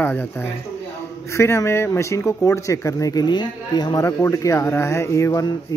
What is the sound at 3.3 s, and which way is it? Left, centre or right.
Speech, left.